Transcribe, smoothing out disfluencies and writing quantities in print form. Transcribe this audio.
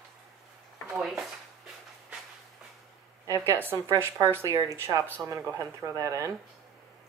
Moist. I've got some fresh parsley already chopped, so I'm going to go ahead and throw that in.